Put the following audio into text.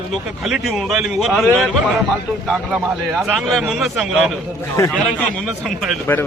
लोक खाली ठेवून राहिले, मी वर ठेवून राहिलो बरं अरे तुम्हाला माल तो चांगला माल आहे यार. का? चांगला आहे म्हणूनच सांगू राहिलो, गॅरंटी म्हणूनच सांगू राहिलो. बरोबर.